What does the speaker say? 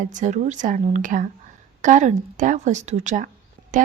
जरूर जाणून घ्या, कारण त्या वस्तूच्या त्या.